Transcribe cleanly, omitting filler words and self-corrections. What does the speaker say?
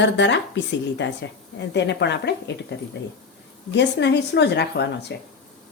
દરદરા પીસી લીધા છે, તેને પણ આપણે એડ કરી દઈએ. ગેસને અહીં સ્લો જ રાખવાનો છે.